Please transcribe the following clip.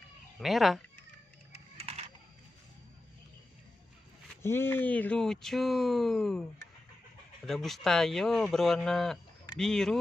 Merah. Ih, lucu. Ada bus Tayo berwarna biru.